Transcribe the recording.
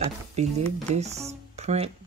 I believe this print.